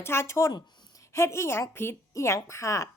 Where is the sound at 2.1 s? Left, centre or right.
Left.